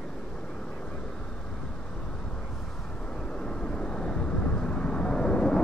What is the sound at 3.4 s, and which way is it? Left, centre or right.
Vehicle, left.